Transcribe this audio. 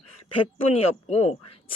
백분이 없고.